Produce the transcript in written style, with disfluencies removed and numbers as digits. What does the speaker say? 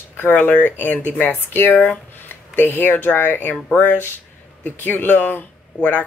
Curler and the mascara, the hair dryer and brush, the cute little, what I